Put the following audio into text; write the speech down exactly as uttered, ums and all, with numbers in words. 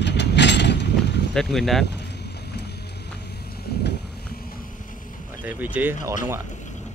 Tết Nguyên đán. Thấy vị trí ổn không ạ?